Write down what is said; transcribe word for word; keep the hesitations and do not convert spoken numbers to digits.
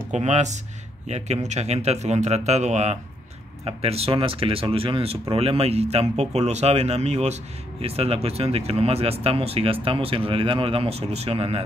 Poco más, ya que mucha gente ha contratado a, a personas que le solucionen su problema y tampoco lo saben, amigos. Esta es la cuestión de que nomás gastamos y gastamos y en realidad no le damos solución a nada.